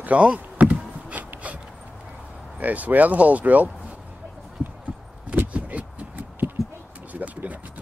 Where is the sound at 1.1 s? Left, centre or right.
Right.